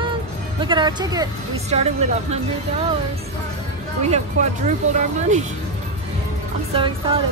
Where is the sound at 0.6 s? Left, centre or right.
Centre.